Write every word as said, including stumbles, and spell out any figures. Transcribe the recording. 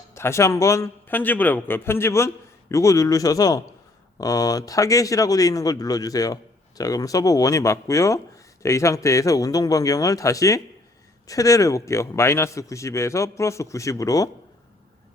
다시 한번 편집을 해볼게요. 편집은 요거 누르셔서 어, 타겟이라고 되어 있는 걸 눌러주세요. 자, 그럼 서보 일이 맞고요. 자, 이 상태에서 운동 반경을 다시 최대로 해볼게요. 마이너스 구십에서 플러스 구십으로.